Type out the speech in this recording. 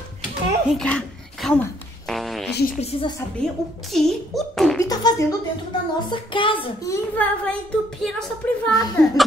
Vem cá, calma. A gente precisa saber o que o Tubi tá fazendo dentro da nossa casa. E vai entupir a nossa privada.